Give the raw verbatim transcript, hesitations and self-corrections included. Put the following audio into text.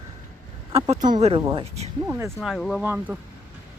А потім виривають. Ну, не знаю, лаванду.